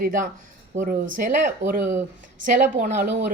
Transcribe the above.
தான். ஒரு சிலை போனாலும் ஒரு.